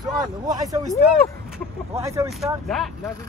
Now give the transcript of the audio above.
سؤال، هو حيسوي start؟ هو حيسوي start؟ لا، لازم.